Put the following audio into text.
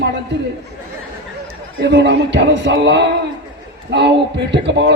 ಮಾಡಂತೀರಿ. ಇದು ನಮ್ಮ ಕೆಲಸ ಅಲ್ಲ. ನಾವು ಪೀಠಕ್ಕೆ ಭಾಳ.